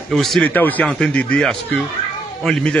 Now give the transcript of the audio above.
Et aussi l'État aussi est en train d'aider à ce que on limite.